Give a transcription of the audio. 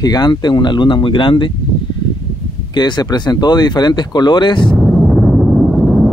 Gigante, una luna muy grande que se presentó de diferentes colores.